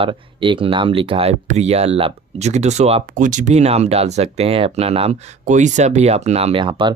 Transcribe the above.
एक नाम लिखा है प्रिया लव, जो कि दोस्तों आप कुछ भी नाम डाल सकते हैं, अपना नाम कोई सा भी आप नाम यहाँ पर।